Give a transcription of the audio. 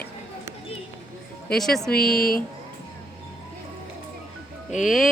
यशस्वी. ए.